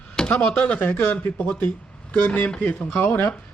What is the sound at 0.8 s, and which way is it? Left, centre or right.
Speech, left.